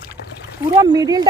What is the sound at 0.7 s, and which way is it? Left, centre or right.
Speech, centre.